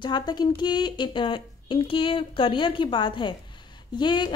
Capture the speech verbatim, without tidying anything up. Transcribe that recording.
जहाँ तक इनकी इनके करियर की बात है, ये।